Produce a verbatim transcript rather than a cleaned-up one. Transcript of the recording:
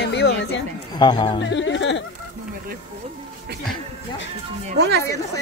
En vivo me siento. Ajá. No me responde. Póngase.